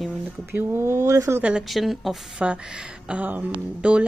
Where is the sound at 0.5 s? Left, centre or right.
Right.